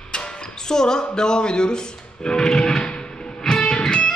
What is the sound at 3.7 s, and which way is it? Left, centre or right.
Music, left.